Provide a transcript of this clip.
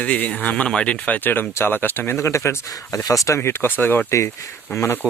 మనం ఐడెంటిఫై చేయడం చాలా కష్టం. ఎందుకంటే ఫ్రెండ్స్, అది ఫస్ట్ టైం హీట్కి వస్తుంది కాబట్టి మనకు.